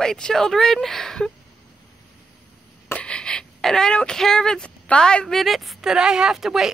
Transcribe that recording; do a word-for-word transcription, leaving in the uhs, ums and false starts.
My children. And I don't care if it's five minutes that I have to wait.